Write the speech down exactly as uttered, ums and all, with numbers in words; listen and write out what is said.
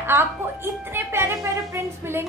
आपको इतने प्यारे प्यारे प्रिंट्स मिलेंगे।